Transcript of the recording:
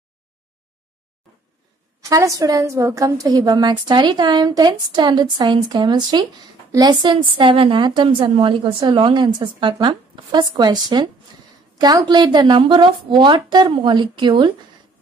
Hello students, welcome to Hiba Maths Study Time, 10th Standard Science Chemistry, Lesson 7 Atoms and Molecules. So long answers பார்க்கலாம். First question, calculate the number of water molecule.